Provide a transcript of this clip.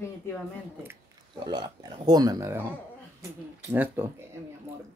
Definitivamente. Olor a perfume me dejó. Esto. Que mi amor.